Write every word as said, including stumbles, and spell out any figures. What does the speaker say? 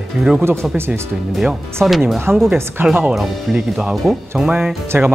유료 구독 서비스일 수도 있는데요. 서리님은 한국의 스칼라오라고 불리기도 하고 정말 제가.